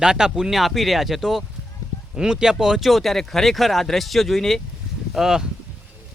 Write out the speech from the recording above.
દાતા પુણ્ય આપી રહ્યા છે. તો હું ત્યાં પહોંચ્યો ત્યારે ખરેખર આ દ્રશ્ય જોઈને.